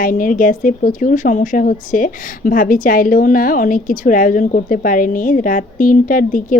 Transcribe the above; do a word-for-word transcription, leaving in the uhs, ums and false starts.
লাইনের গ্যাসে প্রচুর সমস্যা হচ্ছে, ভাবি চাইলেও না অনেক কিছুর আয়োজন করতে পারেনি। রাত তিনটার দিকে।